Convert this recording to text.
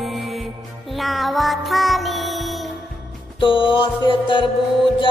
नावा थाली। त से तरबूजा।